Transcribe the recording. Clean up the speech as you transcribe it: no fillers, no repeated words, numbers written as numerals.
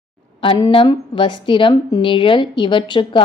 அன்னம், வஸ்திரம், நிழல் இவற்றுக்காக.